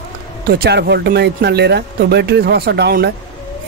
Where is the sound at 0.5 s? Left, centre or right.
Right.